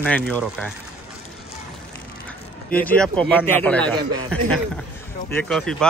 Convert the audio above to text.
9 euro का है। ये जी आपको बांधना पड़ेगा। ये काफ़ी।